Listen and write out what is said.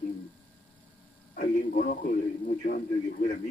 A quien conozco desde mucho antes de que fuera